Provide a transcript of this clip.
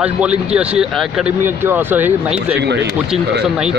Fast बॉलिंगची अशी academy किंवा असं हे नाहीच आहे, कुठे कोचिंग असं नाहीच.